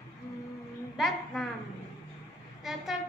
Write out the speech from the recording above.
Vietnam. The third.